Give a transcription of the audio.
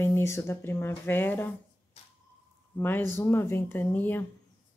Início da primavera, mais uma ventania.